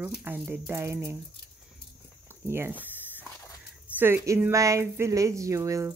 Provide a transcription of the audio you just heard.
Room and the dining. Yes. So in my village, you will